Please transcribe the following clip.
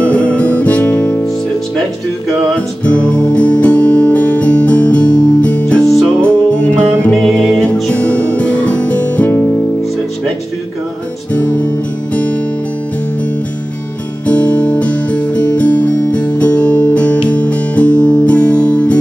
Sits next to God's throne. Just so my mansion sits next to God's throne.